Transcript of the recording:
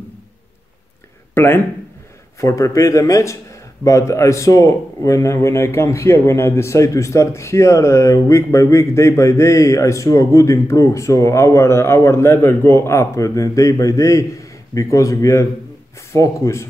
plan for prepare the match. But I saw when I come here, when I decide to start here, week by week, day by day, I saw a good improve. So our level go up day by day because we have focus.